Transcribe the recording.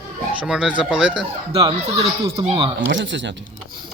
Що можна запалити? Да, ну це дуже толста бумага. А можна це зняти?